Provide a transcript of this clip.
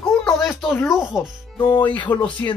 Uno de estos lujos. No, hijo, lo siento.